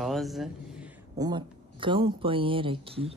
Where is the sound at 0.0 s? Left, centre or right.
Centre.